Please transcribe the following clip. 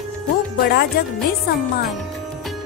हो बड़ा जग में सम्मान।